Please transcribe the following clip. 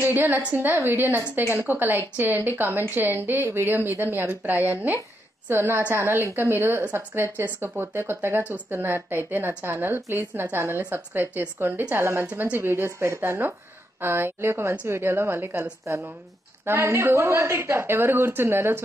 Video నచ్చిందా? Video నచ్చితే కనుక ఒక లైక్ చేయండి, కామెంట్ చేయండి వీడియో మీద మీ అభిప్రాయాన్ని. సో నా ఛానల్ ఇంకా మీరు సబ్స్క్రైబ్ చేసుకోకపోతే, కొత్తగా చూస్తున్నట్టయితే నా ఛానల్ ప్లీజ్ నా ఛానల్ని సబ్స్క్రైబ్ చేసుకోండి. చాలా మంచి మంచి వీడియోస్ పెడతాను. మళ్ళీ ఒక మంచి వీడియోలో మళ్ళీ కలుస్తాను. నా ముందు ఎవరు కూర్చున్నారో.